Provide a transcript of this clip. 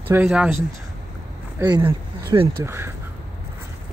2021.